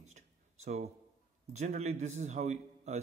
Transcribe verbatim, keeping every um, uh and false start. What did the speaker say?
So generally this is how a